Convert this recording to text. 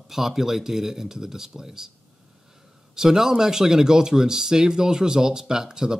populate data into the displays. So now I'm actually going to go through and save those results back to the